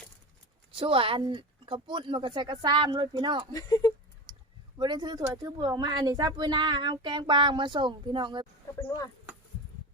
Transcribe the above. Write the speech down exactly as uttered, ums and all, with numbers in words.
ส่วนอันข้าวปุ้นมันก็ใส่กระซ้ำรถพี่น้อง บ่ได้ถือถั่วถือบวงมาอันนี้ซับไว้หน้าเอาแกงบางมาส่งพี่น้องเอ้ย ก็เป็นว่า